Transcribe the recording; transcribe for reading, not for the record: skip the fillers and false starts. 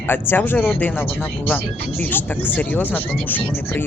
А ця вже родина, вона була більш так серйозна, тому що вони приїхали.